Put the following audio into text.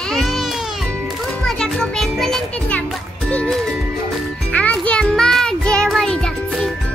খুব মজা করবে, এখন যাবো। আমার যে বাড়ি যাচ্ছি।